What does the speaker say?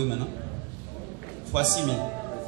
Maintenant. Fois 6000.